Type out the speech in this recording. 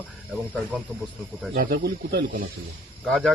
এবং তার গন্তব্যস্থল কোথায় ছিল। গাঁজাগুলি কোথায় লুকানো ছিল? গাঁজা।